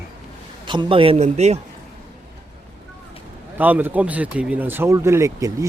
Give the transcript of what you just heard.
탐방했는데요. 다음에도 꼼수TV는 서울둘레길.